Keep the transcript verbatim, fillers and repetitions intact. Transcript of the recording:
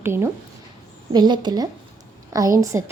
அப்படின்னும் வெல்லத்தில் அயன் சத்து.